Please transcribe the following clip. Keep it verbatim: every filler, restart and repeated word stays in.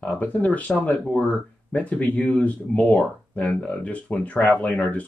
Uh, but then there were some that were meant to be used more than uh, just when traveling or just